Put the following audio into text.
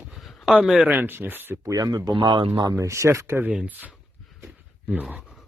A my ręcznie wsypujemy, bo małe mamy siewkę, więc no.